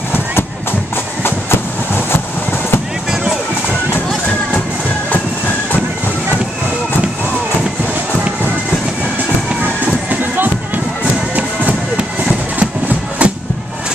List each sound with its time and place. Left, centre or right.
10.0 s music: right
12.5 s music: right